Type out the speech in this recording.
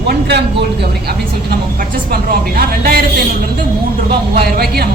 1 gram gold covering அப்படின்னு சொல்லிட்டு நம்ம பர்ச்சேஸ் பண்றோம் அப்படின்னா 2500ல இருந்து 3 ரூபாய் 3000 ரூபாய்க்கு நம்ம.